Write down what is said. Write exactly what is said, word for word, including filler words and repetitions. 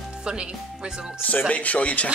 funny results. So, so make sure you check